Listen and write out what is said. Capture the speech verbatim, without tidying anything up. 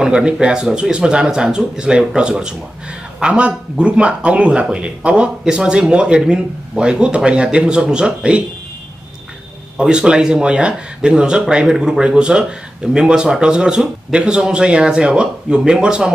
गर्ने प्रयास गर्छु। यसमा जान चाहन्छु, यसलाई टच गर्छु म। आमा ग्रुपमा आउनु होला पहिले। अब यसमा चाहिँ म एडमिन भएको तपाईँ यहाँ देख्न सक्नुहुन्छ है। अब यसको लागि चाहिँ म यहाँ देख्न सक्नुहुन्छ प्राइभेट ग्रुप रहेको छ, मेम्बर्समा टच गर्छु। देख्न सक्नुहुन्छ यहाँ चाहिँ अब यो मेम्बर्समा।